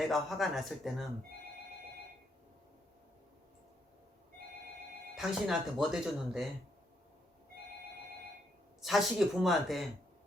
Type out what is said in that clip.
내가 화가 났을 때는 당신한테 뭐 대줬는데, 자식이 부모한테.